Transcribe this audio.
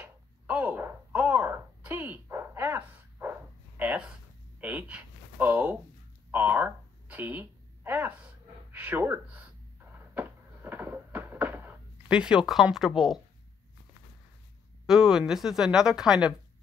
O R T S. S H O R T S. Shorts. They feel comfortable. Ooh, and this is another kind of